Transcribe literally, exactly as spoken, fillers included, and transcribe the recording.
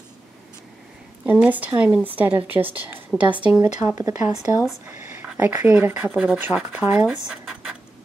And this time, instead of just dusting the top of the pastels, I create a couple little chalk piles.